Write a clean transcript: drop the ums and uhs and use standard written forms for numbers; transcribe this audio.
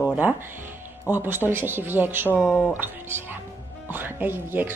Ώρα. Ο Αποστόλης έχει βγει έξω, αύριο είναι η σειρά μου. Έχει βγει έξω.